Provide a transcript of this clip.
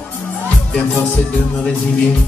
Bien forcé de me résigner.